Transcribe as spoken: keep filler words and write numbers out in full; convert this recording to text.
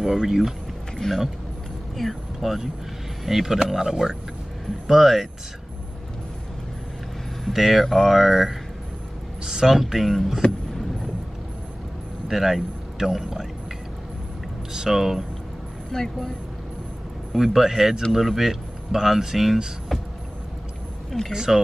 Over you, you know. Yeah. Applaud you. And you put in a lot of work. But there are some things that I don't like. So, Like what? we butt heads a little bit behind the scenes. Okay. So.